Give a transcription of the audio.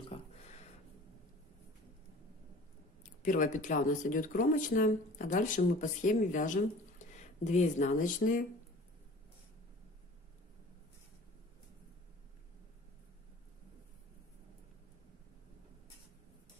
Первая петля у нас идет кромочная, а дальше мы по схеме вяжем 2 изнаночные.